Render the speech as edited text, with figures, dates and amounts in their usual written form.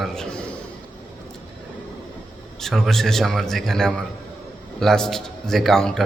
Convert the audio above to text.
সর্বশেষ আমার যেখানে আমার লাস্ট যে কাউন্টার।